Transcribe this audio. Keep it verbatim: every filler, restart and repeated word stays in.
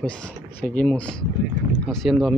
Pues seguimos haciendo.